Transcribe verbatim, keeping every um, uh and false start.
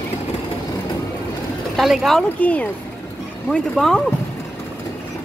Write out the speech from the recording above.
Tá legal, Luquinhas? Muito bom?